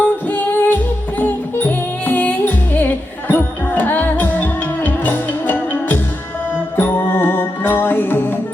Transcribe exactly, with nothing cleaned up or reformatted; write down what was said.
คิดถึงพี่ ทุกวัน จูบหน่อย